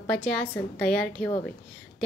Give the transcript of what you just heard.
बाप्पाचे आसन तयार ठेवावे.